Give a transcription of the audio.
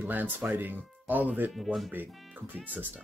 Lance fighting, all of it in one big complete system.